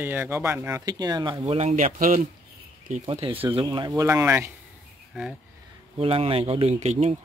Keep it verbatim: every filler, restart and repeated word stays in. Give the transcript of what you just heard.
Thì có bạn nào thích loại vô lăng đẹp hơn thì có thể sử dụng loại vô lăng này. Đấy. Vô lăng này có đường kính.